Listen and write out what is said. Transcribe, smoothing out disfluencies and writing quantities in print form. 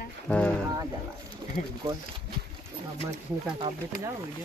हाँ।